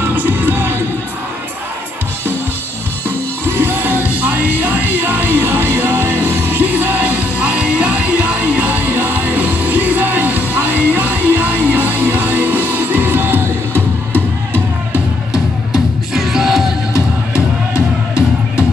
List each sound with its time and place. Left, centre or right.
0.0 s music: right
3.4 s music: right
15.3 s music: centre
17.7 s music: centre